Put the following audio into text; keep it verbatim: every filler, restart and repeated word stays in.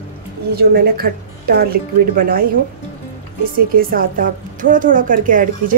ये जो मैंने खट्टा लिक्विड बनाई हूँ इसी के साथ आप थोड़ा थोड़ा करके ऐड कीजिए।